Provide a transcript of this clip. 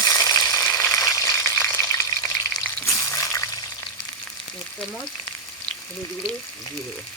এক চামচ হলুদ গুঁড়ো দিয়ে দেবো।